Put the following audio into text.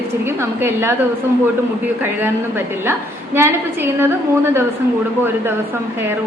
തിരിച്ചിരിക്കും. നമുക്ക് എല്ലാ ദിവസവും പോയിട്ട് മുടി കഴുകാനൊന്നും പറ്റില്ല. ഞാനിപ്പോൾ ചെയ്യുന്നത് 3 ദിവസം കൂടുമ്പോൾ ഒരു ദിവസം ഹെയർ